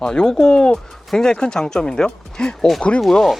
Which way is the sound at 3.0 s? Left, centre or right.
Centre.